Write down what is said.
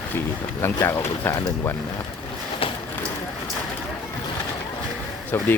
ปีครับหลังจากออกพรรษา1 วันนะครับ สวัสดี